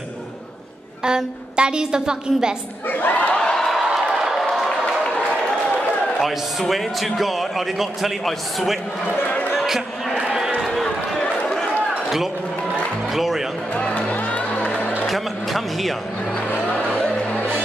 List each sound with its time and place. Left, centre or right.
1.0 s a woman's voice: centre
2.9 s crowd: left
3.3 s a sound: centre
4.1 s a sound: centre
6.7 s a man's voice: centre
9.2 s a sound: left
9.7 s a man's voice: centre
10.1 s run: centre
10.6 s run: centre
13.1 s a man's voice: centre
13.7 s music: left
14.1 s music: left
15.0 s speech: centre
16.9 s music: centre